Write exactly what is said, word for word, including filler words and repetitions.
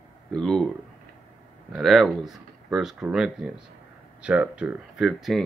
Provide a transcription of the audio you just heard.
The Lord. Now that was First Corinthians chapter fifteen.